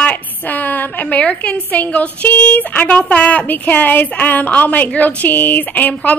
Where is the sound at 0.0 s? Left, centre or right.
Left.